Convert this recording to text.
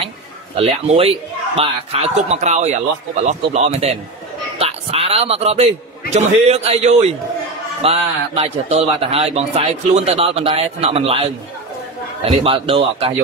តម្លាក់មួយបាទខៅគប់មកក្រោយអាលាស់គប់អាលាស់គប់ល្អមែនទែនតាក់ស្អាតមកគ្រាប់នេះចំហៀងអីយយបាទដាច់ចទល់បាទទៅហើយបងសៅខ្លួនទៅដល់ប៉ុន្តែថ្នាក់មិនឡើងតែនេះបាល់ដូឱកាសយក។